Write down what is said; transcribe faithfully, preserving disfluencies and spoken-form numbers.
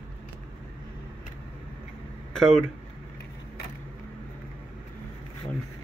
Code. One.